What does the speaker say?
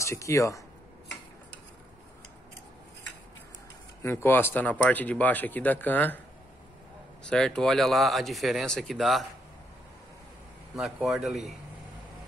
Aqui, ó. Encosta na parte de baixo aqui da cã, certo? Olha lá a diferença que dá na corda ali.